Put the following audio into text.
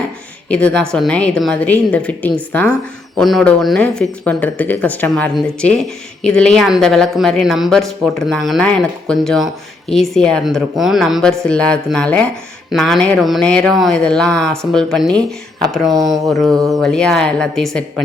இதுதான் சொன்னேன். இது மாதிரி இந்த ஃபிட்டிங்ஸ் தான் ஒன்றோட ஒன்று ஃபிக்ஸ் பண்ணுறதுக்கு கஷ்டமாக இருந்துச்சு. இதுலேயே அந்த விளக்கு மாதிரி நம்பர்ஸ் போட்டிருந்தாங்கன்னா எனக்கு கொஞ்சம் ஈஸியாக இருந்திருக்கும். நம்பர்ஸ் இல்லாததுனால நானே ரொம்ப நேரம் இதெல்லாம் அசம்பிள் பண்ணி அப்புறம் ஒரு வழியாக எல்லாத்தையும் செட் பண்ணி.